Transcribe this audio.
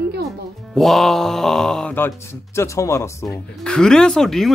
신기하다. 와, 나 진짜 처음 알았어. 그래서 링을.